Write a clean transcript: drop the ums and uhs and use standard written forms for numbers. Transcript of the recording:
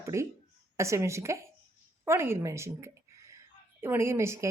ಪುಡಿ, ಹಸಿಮೆಣ್ಸಿನ್ಕಾಯಿ, ಒಣಗಿದ ಮೆಣಸಿನ್ಕಾಯಿ. ಒಣಗಿದ ಮೆಣಸಿನ್ಕಾಯಿ.